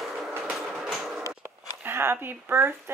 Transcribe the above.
Happy birthday.